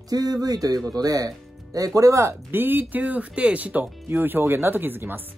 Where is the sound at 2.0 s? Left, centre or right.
Right.